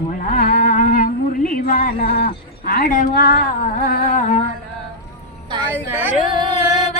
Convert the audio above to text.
मुरलीवाला आडवाला. काय करू?